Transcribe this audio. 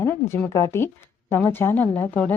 ஜிமிக்காட்டி. நம்ம சேனலில் தொடர்.